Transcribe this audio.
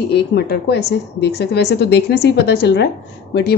एक मटर को ऐसे देख सकते हैं, वैसे तो देखने से ही पता चल रहा है, बट ये।